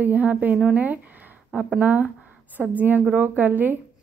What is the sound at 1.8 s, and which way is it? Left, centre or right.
Speech, right.